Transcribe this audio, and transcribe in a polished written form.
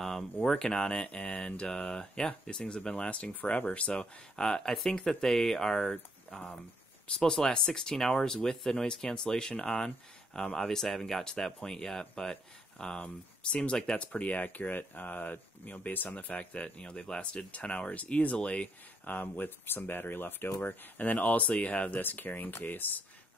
Working on it, and yeah, these things have been lasting forever. So I think that they are supposed to last 16 hours with the noise cancellation on. Obviously, I haven't got to that point yet, but seems like that's pretty accurate, based on the fact that they've lasted 10 hours easily with some battery left over. And then also you have this carrying case.